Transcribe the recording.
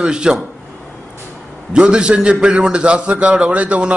విషయం. జ్యోతిష్యం చెప్పేటటువంటి శాస్త్రకారుడు ఎవడైతే ఉన్నాడో.